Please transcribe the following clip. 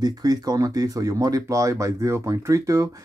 Decreased cognitive, so you multiply by 0.32.